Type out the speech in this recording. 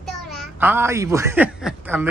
Ai, també.